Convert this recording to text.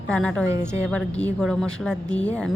রান্নাটা হয়ে গেছে। এবার ঘি গরম মশলা দিয়ে আমি।